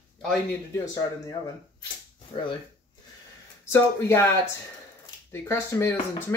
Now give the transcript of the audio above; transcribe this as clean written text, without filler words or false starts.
All you need to do is start in the oven, really. So we got the crushed tomatoes and tomato.